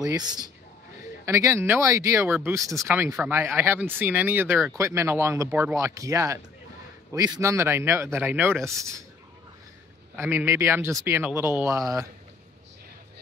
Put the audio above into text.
Least. And again, no idea where Boost is coming from. I haven't seen any of their equipment along the boardwalk yet. At least none that I know that I noticed. I mean, maybe I'm just being a little